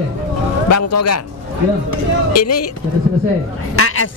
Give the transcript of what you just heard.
Bang Togar. Ya. Ini Sudah selesai. AS.